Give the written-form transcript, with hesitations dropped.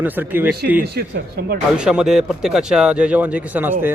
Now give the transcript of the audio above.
सारखी व्यक्ती निश्चित सर, 100. आयुष्यामध्ये प्रत्येकाच्या जय जवान जय किसान असते.